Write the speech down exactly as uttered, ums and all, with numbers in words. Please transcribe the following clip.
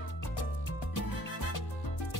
(no speech)